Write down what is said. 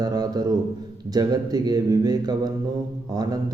ರಾದರು. ಜಗತ್ತಿಗೆ ವಿವೇಕವನ್ನೂ ಆನಂದ.